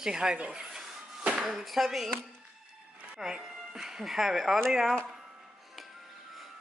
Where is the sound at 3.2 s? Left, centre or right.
Centre.